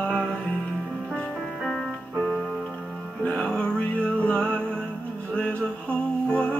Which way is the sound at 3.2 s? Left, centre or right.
Centre.